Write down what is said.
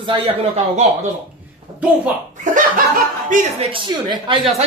最悪の顔5、どうぞ。ドンファン。いいですね、紀州ね。はい、じゃあ最